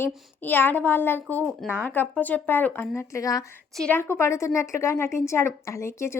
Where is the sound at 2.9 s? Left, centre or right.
Left.